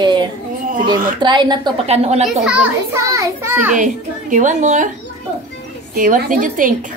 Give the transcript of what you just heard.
Sige, mo try na to, pakanoon na to. Sige. Okay, one more. Okay, what did you think?